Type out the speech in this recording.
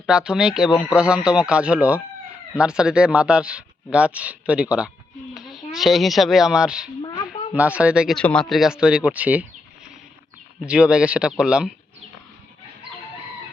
প্রাথমিক এবং প্রধানতম কাজ হলো নার্সারিতে মাদার গাছ তৈরি করা। সেই হিসাবে আমার নার্সারিতে কিছু মাতৃগাছ তৈরি করছি, জিও ব্যাগে সেট করলাম।